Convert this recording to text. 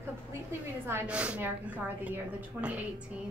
Completely redesigned North American Car of the Year, the 2018